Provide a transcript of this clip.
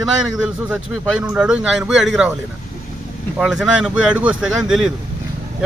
చిన్నాయనకు తెలుసు, చచ్చిపోయి పైన ఉన్నాడు, ఇంకా ఆయన పోయి అడిగి రావాలి. వాళ్ళ చిన్నాయన పోయి అడిగి వస్తే కానీ తెలియదు.